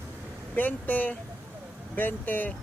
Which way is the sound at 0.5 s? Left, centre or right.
Left.